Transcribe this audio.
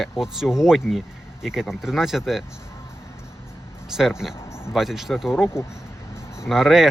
От сьогодні, яке там 13 серпня 24 року, нарешті.